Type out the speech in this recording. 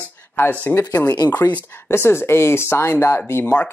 Has significantly increased. This is a sign that the market